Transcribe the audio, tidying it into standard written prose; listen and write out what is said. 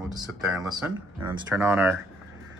We'll just sit there and listen. And let's turn on our